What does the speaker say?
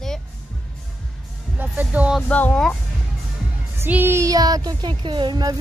La fête de Rocbaron. S'il y a quelqu'un qui m'a vu.